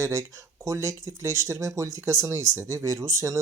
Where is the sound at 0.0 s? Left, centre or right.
Right.